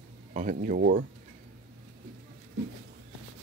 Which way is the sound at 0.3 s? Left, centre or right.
Right.